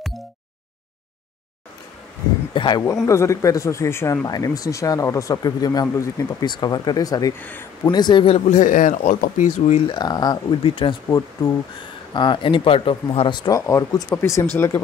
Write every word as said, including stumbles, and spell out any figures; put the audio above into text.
Hi, welcome to Exotic Pet Association. My name is Nishan और दोस्तों, आपके video में हम लोग जितनी पपीज़ कवर कर रहे हैं सारे पुणे से अवेलेबल है and all puppies will will be transport to any part of Maharashtra और कुछ puppy same seller के।